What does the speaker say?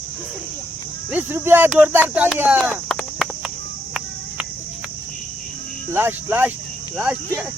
20 રૂપિયા. જોરદાર તાલિયા. Last, last, last.